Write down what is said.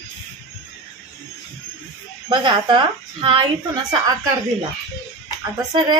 बघा आता हा इथून असा आकार दिला. आता सगळ्या.